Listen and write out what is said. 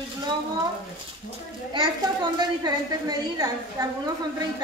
El globo, estos son de diferentes medidas, algunos son 30.